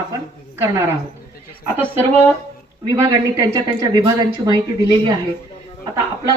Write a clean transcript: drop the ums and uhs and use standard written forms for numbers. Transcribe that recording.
आपण करणार आहोत. आता सर्व विभागांनी त्यांच्या त्यांच्या विभागांची माहिती दिलेली आहे. आता आपला.